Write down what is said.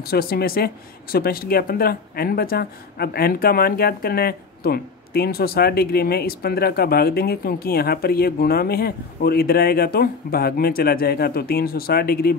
180 में से 165 गया 15, n बचा। अब n का मान ज्ञात करना है तो 360 डिग्री में इस 15 का भाग देंगे, क्योंकि यहाँ पर ये गुणा में है और इधर आएगा तो भाग में चला जाएगा। तो 360 डिग्री।